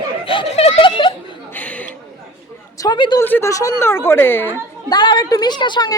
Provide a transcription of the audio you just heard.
ছবি তুলছি তো সুন্দর করে। দাঁড়াও একটু মিশকার সঙ্গে।